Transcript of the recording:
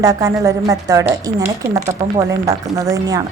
ഉണ്ടാക്കാനുള്ളൊരു method ഇങ്ങനെ കിണ്ണത്തപ്പം പോലെ ഉണ്ടാക്കുന്നത് തന്നെയാണ്.